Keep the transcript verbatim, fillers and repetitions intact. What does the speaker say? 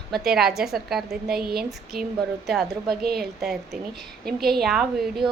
ಮತ್ತು ರಾಜ್ಯ ಸರ್ಕಾರದಿಂದ ಏನು ಸ್ಕೀಮ್ ಬರುತ್ತೆ ಅದ್ರ ಬಗ್ಗೆ ಹೇಳ್ತಾ ಇರ್ತೀನಿ. ನಿಮಗೆ ಯಾವ ವಿಡಿಯೋ.